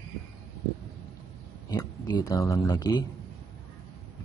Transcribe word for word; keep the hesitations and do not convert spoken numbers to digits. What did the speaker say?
Ya, kita ulangi lagi.